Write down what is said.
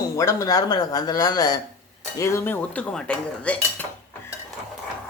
உடம்பு நார்மலாக அதனால எதுவுமே ஒத்துக்க மாட்டேங்கிறது.